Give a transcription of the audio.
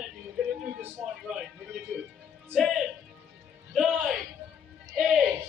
We're going to do this morning, right? We're going to do it. 10, 9, 8.